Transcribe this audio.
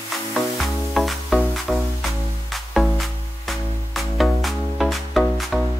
(no speech)